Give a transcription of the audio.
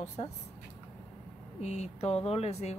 Cosas. Y todo les digo.